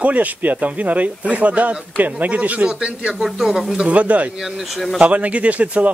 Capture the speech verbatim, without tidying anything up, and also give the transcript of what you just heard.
הכל ישפיע, אתה מבין? הרי צריך לדעת, כן, נגיד יש לי... זה אותנטי, הכל טוב, אנחנו מדברים בוודאי, אבל נגיד יש לי צלחת.